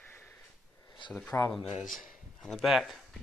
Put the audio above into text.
So the problem is, on the back,